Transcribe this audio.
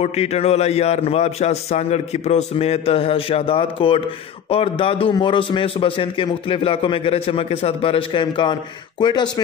कोटी, टंडोला यार, नवाब शाह, सांगड़, खिपरो समेत शहदाद कोट और दादू मोरो समेत सुबह सिंध के मुख्तलिफ इलाकों में गरज चमक के साथ बारिश का इम्कान। क्वेटा समेत।